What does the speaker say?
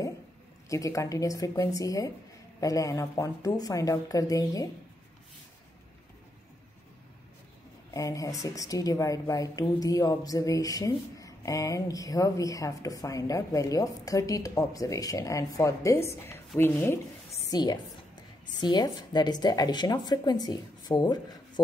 क्योंकि continuous frequency है, पहले n upon 2 find out कर देंगे। N है 60 divide by 2 the observation, and here we have to find out value of 30th observation, and for this we need CF. CF, that is the addition of frequency. 4.